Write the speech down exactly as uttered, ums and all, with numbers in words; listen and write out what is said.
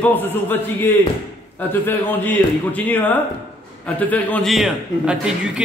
Parents se sont fatigués à te faire grandir. Il continue, hein? À te faire grandir, à t'éduquer.